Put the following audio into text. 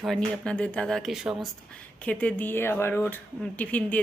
হয়নি, আপনাদের দাদাকে সমস্ত খেতে দিয়ে আবার ওর টিফিন দিয়ে।